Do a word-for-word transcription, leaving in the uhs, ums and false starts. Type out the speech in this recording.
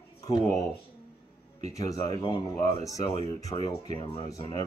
Cool, because I've owned a lot of cellular trail cameras and